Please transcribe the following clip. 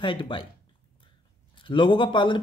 By. लोगों का पालन।